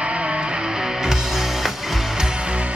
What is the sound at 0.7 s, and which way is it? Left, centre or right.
Music, centre.